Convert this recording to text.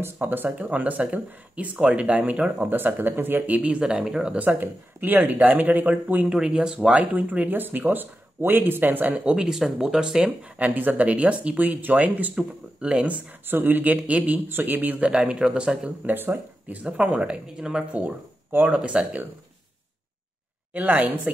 Of the circle on the circle is called the diameter of the circle. That means here AB is the diameter of the circle. Clearly diameter equal 2 into radius. Why 2 into radius? Because OA distance and OB distance both are same and these are the radius. If we join these two lengths, so we will get AB. So AB is the diameter of the circle. That's why this is the formula time. Page number 4, chord of a circle. A line